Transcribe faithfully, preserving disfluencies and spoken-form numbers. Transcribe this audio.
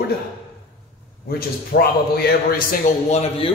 Which is probably every single one of you.